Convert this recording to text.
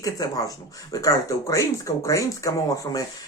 Це важно. Ви кажете, українська, українська мова, що ми.